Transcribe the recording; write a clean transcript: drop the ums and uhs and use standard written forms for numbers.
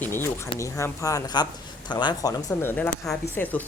สีนี้อยู่คันนี้ห้ามพลาดนะครับทางร้านขอนำเสนอในราคาพิเศษสุด